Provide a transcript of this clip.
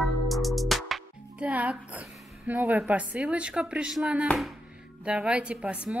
Так, новая посылочка пришла нам. Давайте посмотрим.